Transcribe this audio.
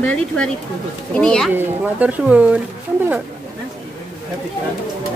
Bali 2000. Ini ya. Matur suwun. Ambil, Nak.